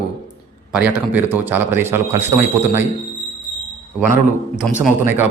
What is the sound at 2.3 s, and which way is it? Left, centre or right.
Speech, right.